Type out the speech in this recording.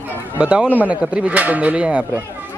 बताओ ना मने कतरी बजे धंधो लिया है आपरे?